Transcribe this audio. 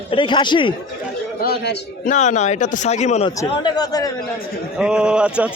এটা খাসি? না না, এটা তো সাগি মনে হচ্ছে। ও আচ্ছা।